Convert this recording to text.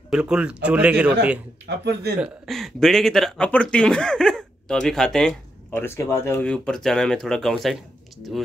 बिल्कुल चूल्हे की रोटी है, बीड़े की तरह अप्रतिम। तो अभी खाते हैं और इसके बाद अभी ऊपर जाना है मैं थोड़ा गांव साइड।